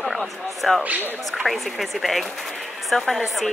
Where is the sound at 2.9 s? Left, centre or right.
Centre.